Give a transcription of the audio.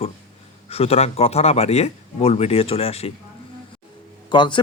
সুতরাং কথা না বাড়িয়ে মূল ভিডিও চলে আসি। কনসেপ্ট।